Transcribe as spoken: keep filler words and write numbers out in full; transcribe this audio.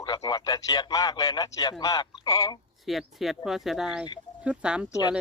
สักงวดแต่เฉียดมากเลยนะเฉียดมากอืม เฉียดเฉียดพอเสียดาย ชุดสามตัวเลย